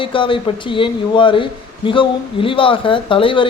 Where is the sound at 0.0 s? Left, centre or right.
Centre.